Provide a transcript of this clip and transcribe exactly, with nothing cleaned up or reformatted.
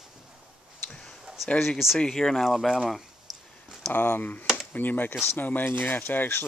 So as you can see here in Alabama, um, when you make a snowman, you have to actually